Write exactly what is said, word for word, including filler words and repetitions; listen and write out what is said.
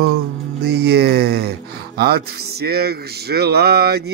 От всех желаний.